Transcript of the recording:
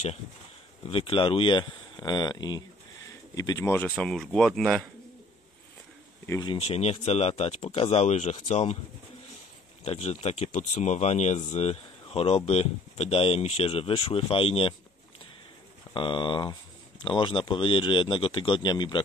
Się wyklaruje i być może są już głodne. Już im się nie chce latać. Pokazały, że chcą. Także takie podsumowanie z choroby. Wydaje mi się, że wyszły fajnie. No można powiedzieć, że jednego tygodnia mi brakuje.